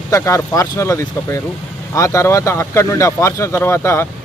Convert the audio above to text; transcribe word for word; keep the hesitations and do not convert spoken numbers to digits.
కొత్త కారు ఫార్చునర్లో తీసుకుపోయారు. ఆ తర్వాత అక్కడ నుండి ఆ ఫార్చునర్ తర్వాత.